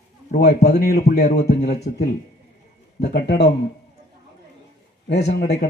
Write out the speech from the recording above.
ரூபாய் 17.65 லட்சத்தில் இந்த கட்டடம் ரேஷன் கடை.